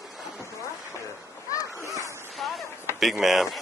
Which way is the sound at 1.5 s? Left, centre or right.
Left.